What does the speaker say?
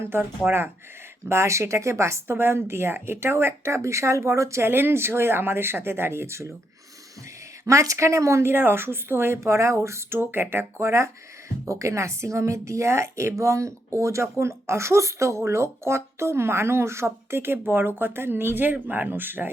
করা বা সেটাকে বাস্তবায়ন দেওয়া, এটাও একটা বিশাল বড় চ্যালেঞ্জ হয়ে আমাদের সাথে দাঁড়িয়েছিল। মাঝখানে মন্দিরার অসুস্থ হয়ে পড়া, ওর স্ট্রোক অ্যাটাক করা, ওকে নার্সিংহোমে দেওয়া, এবং ও যখন অসুস্থ হলো কত মানুষ, সবথেকে বড় কথা নিজের মানুষরা।